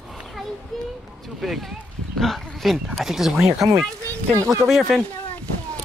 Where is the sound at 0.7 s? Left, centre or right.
Centre.